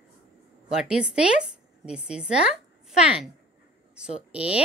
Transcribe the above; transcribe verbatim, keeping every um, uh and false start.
What is this? This is a fan. So F.